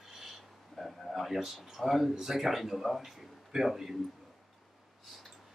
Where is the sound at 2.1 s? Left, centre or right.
Centre.